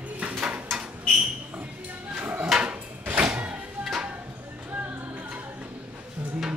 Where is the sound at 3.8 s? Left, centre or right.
Centre.